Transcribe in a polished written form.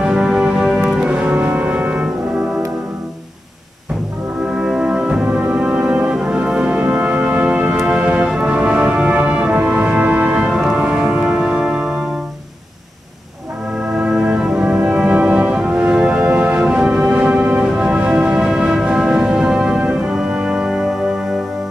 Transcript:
(no speech)